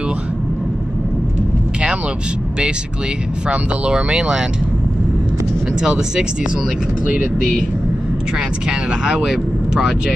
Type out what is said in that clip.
Kamloops, basically from the Lower Mainland, until the 60s when they completed the Trans-Canada Highway project.